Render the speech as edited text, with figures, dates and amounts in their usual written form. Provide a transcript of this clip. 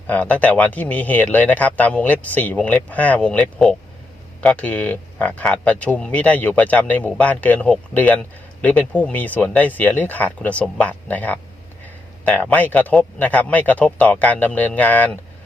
ตั้งแต่วันที่มีเหตุเลยนะครับ ตามวงเล็บ 4 วงเล็บ 5 วงเล็บ 6 ก็คือขาดประชุมไม่ได้อยู่ประจำในหมู่บ้านเกิน 6 เดือน หรือเป็นผู้มีส่วนได้เสียหรือขาดคุณสมบัตินะครับ แต่ไม่กระทบนะครับไม่กระทบต่อการดำเนินงาน